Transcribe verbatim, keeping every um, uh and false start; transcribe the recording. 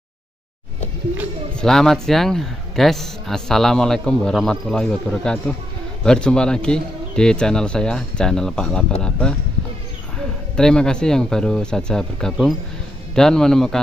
Selamat siang guys, assalamualaikum warahmatullahi wabarakatuh. Berjumpa lagi di channel saya, channel Pak Laba-Laba. Terima kasih yang baru saja bergabung dan menemukan.